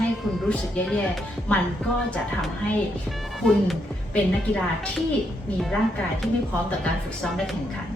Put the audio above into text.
ให้คุณรู้สึกแย่ๆ มันก็จะทำให้คุณเป็นนักกีฬาที่มีร่างกายที่ไม่พร้อมต่อการฝึกซ้อมและแข่งขัน